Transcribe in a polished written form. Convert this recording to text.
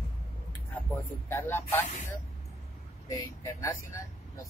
A consultar la página de International. Nos